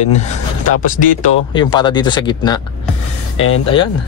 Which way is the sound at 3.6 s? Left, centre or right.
Centre.